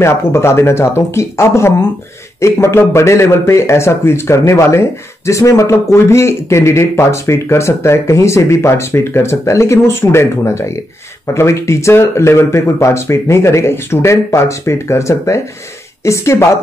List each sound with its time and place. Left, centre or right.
0.0 s speech: left